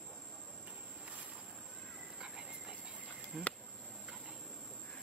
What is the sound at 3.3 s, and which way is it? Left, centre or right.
Insect, right.